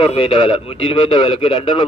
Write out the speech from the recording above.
റുപ്യന്റെ വില, 120-ന്റെ വിലക്ക് രണ്ടെണ്ണം.